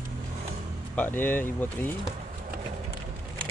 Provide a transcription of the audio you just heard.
Part dia Evo 3.